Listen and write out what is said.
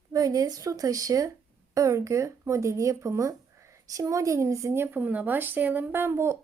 Böyle su taşı örgü modeli yapımı. Şimdi modelimizin yapımına başlayalım. Ben bu